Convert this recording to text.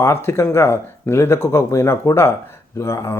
ఆర్థికంగా నిలదొక్కుకోకపోయినా కూడా.